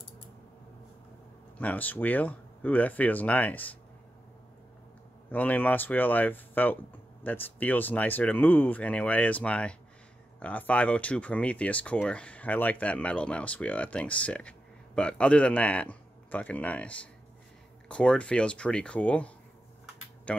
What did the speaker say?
Mouse wheel. Ooh, that feels nice. The only mouse wheel I've felt that feels nicer to move anyway is my 502 Prometheus Core. I like that metal mouse wheel. That thing's sick. But other than that, fucking nice. Cord feels pretty cool. Don't